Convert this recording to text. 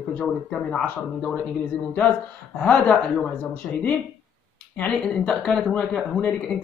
في الجولة 18 من دوري الإنجليزي الممتاز هذا اليوم أعزائي المشاهدين. يعني كانت هنالك.